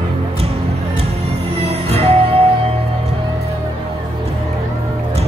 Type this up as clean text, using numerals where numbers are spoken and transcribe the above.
(no speech)